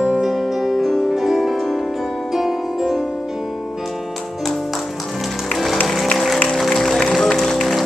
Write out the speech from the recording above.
Thank you, folks.